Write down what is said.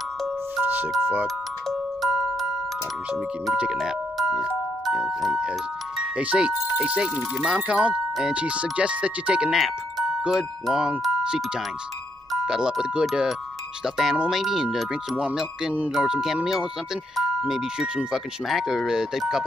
Sick fuck. Talking to somebody, maybe take a nap. Yeah. Yeah. Hey, Satan, your mom called and she suggests that you take a nap. Good, long, sleepy times. Cuddle up with a good stuffed animal maybe, and drink some warm milk and or some chamomile or something. Maybe shoot some fucking smack or take a couple.